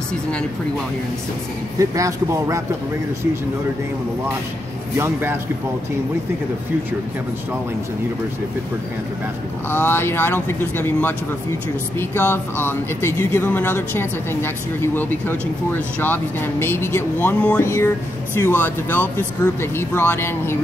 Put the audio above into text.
Season ended pretty well here in the Steel City. Pitt basketball wrapped up the regular season, Notre Dame with a loss. Young basketball team. What do you think of the future of Kevin Stallings and the University of Pittsburgh Panther basketball? I don't think there's going to be much of a future to speak of. If they do give him another chance, I think next year he will be coaching for his job. He's going to maybe get one more year to develop this group that he brought in. He